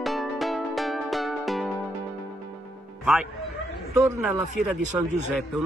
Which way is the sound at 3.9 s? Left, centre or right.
Centre.